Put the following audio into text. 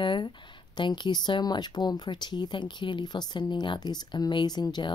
Thank you so much, Born Pretty. Thank you, Lily, for sending out these amazing gels.